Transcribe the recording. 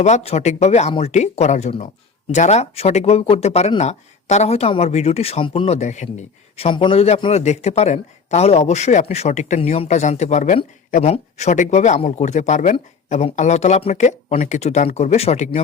ধন্যবাদ সঠিকভাবে আমলটি করার জন্য। যারা সঠিকভাবে করতে পারেন না তারা হয়তো আমার ভিডিওটি সম্পূর্ণ দেখেননি। সম্পূর্ণ যদি আপনারা দেখতে পারেন তাহলে অবশ্যই আপনি সঠিকটা নিয়মটা জানতে পারবেন এবং সঠিকভাবে আমল করতে পারবেন এবং আল্লাহ তাআলা আপনাকে অনেক কিছু দান করবে সঠিক নিয়ম।